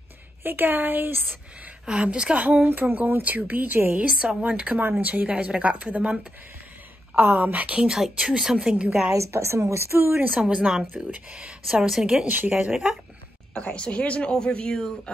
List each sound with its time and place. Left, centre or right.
0.4 s speech: right
1.9 s speech: centre
2.6 s speech: right
7.2 s speech: right
7.9 s speech: centre
9.1 s speech: right
10.4 s speech: centre
12.3 s speech: right
13.6 s speech: centre